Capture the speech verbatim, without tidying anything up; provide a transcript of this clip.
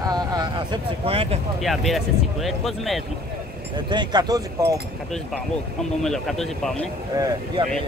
A, a, a cento e cinquenta. Piabeira a cento e cinquenta. Quantos metros? É, tem quatorze palmos. quatorze palmos, vamos melhor, quatorze palmos, né? É, piabeira.